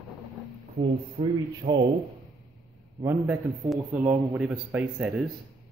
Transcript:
crawl through each hole, run back and forth along whatever space that is.